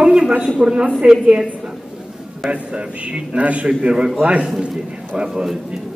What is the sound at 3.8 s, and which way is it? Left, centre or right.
A woman's voice, right.